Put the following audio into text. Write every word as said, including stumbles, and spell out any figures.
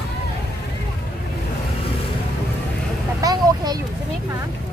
แต่แป้งโอเคอยู่ใช่ไหมคะ?